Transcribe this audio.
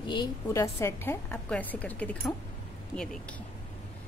ये पूरा सेट है, आपको ऐसे करके दिखाऊं, ये देखिए।